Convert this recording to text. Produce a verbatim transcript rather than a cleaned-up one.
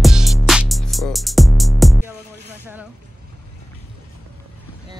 Fuck. Yeah, welcome back to my channel.